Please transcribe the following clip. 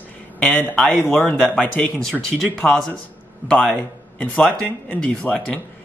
And I learned that by taking strategic pauses, by inflecting and deflecting,